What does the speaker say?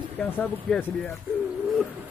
Ikan sabuk guys, lihat.